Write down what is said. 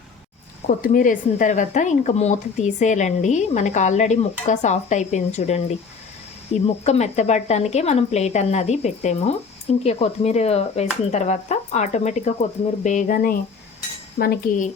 కొత్తిమీర వేసిన తర్వాత ఇంకా మూత తీసేయాలండి. మనకి ఆల్రెడీ ముక్క సాఫ్ట్ అయిపోయింది చూడండి. ఈ ముక్క మెత్తబడటానికే మనం ప్లేట్ అన్నది పెట్టాము. ఇంకే కొత్తిమీర వేసిన తర్వాత ఆటోమేటిక్గా కొత్తిమీర బేగానే మనకి.